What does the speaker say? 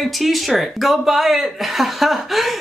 T-shirt. Go buy it.